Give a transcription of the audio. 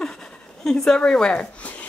He's everywhere.